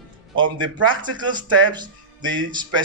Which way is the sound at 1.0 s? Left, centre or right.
Centre.